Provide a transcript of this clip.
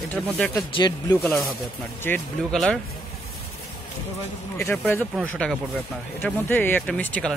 এটার মধ্যে একটা jet blue colour হবে আপনার, jet blue colour. এটার প্রাইসও 1500 টাকা পড়বে আপনার। এটার মধ্যে এই একটা মিষ্টি কালার।